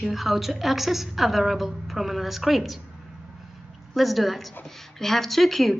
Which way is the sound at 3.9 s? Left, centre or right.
Centre.